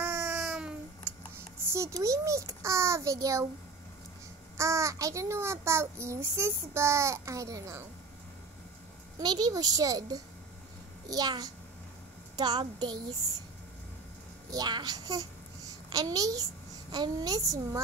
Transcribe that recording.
Should we make a video? I don't know about uses, but I don't know. Maybe we should. Yeah. Dog days. Yeah. I miss.